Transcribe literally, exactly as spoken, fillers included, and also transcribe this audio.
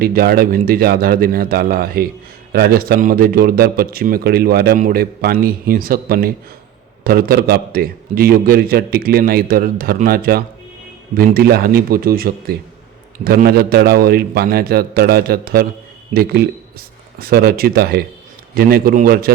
जाड भिंतीचा आधार देण्यात आला आहे. राजस्थानमध्ये जोरदार पश्चिमेकडील वाऱ्यामुळे पाणी हिंसकपणे थरथर कापते, जे योग्यरित्या टिकले नाही तर धरणाच्या भिंतीला हानी पोचवू शकते. धरणाच्या तळावरील पाण्याचा तळाचा थर देखील संरचित आहे, जेणेकरून वरच्या.